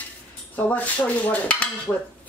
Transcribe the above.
So let's show you what it comes with.